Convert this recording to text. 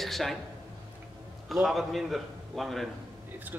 Zijn. Ga wat minder lang rennen.